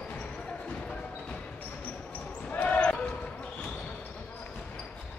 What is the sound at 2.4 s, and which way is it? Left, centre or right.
Basketball bounce, left.